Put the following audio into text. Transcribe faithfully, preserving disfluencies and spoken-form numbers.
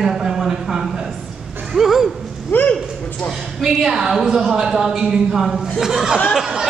Up, I won a contest. Woohoo! Woo! Which one? I mean, yeah, it was a hot dog eating contest.